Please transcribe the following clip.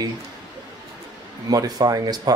Modifying as part